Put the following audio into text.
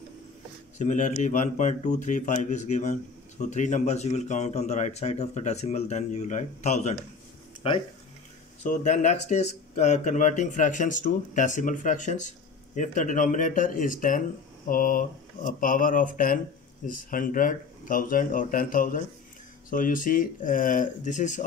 Similarly, 1.235 is given. So three numbers you will count on the right side of the decimal, then you will write 1000, right? So then next is converting fractions to decimal fractions. If the denominator is 10 or a power of 10 is 100, 1000 or 10,000. So you see this is